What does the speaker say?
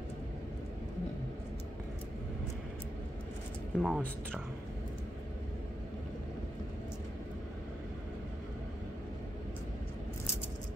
Mostro.